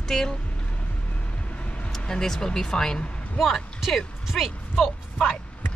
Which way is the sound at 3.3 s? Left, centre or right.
Centre.